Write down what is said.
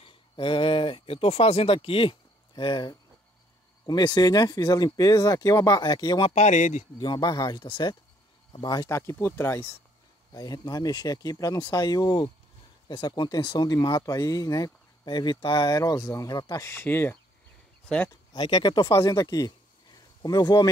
Eu tô fazendo aqui, comecei, né? Fiz a limpeza. Aqui é uma parede de uma barragem, tá certo? A barragem tá aqui por trás. Aí a gente não vai mexer aqui para não sair essa contenção de mato aí, né? Para evitar a erosão. Ela tá cheia, certo? Aí o que é que eu tô fazendo aqui? Como eu vou aumentar